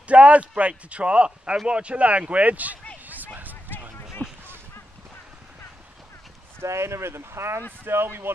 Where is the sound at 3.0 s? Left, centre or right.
Right.